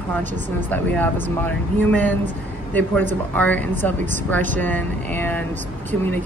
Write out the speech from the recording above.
Consciousness that we have as modern humans, the importance of art and self-expression and communication.